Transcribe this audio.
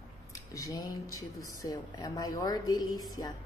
Gente do céu, é a maior delícia.